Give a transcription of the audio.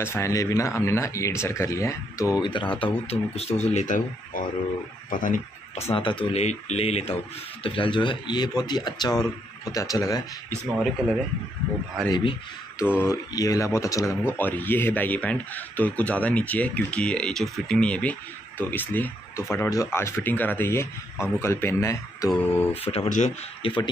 Finally अभी ना हमने ना ये डिसाइड कर लिया है, तो इधर आता हूँ तो मैं कुछ तो लेता हूँ और पता नहीं पसंद आता तो ले ही लेता हूँ। तो फिलहाल जो है ये बहुत ही अच्छा और बहुत ही अच्छा लगा है। इसमें और एक कलर है वो बाहर है भी, तो ये वाला बहुत अच्छा लगा हमको। और ये है बैगी पैंट, तो कुछ ज़्यादा नीचे है क्योंकि ये जो फिटिंग नहीं है अभी, तो इसलिए तो फटाफट जो आज फिटिंग कराते ही है और हमको कल पहनना है, तो फटाफट जो ये फिटिंग।